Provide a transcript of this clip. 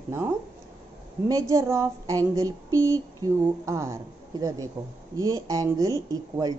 Now measure of angle PQR, इधर देखो, ये एंगल इक्वल।